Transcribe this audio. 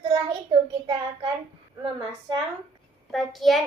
Setelah itu kita akan memasang bagian.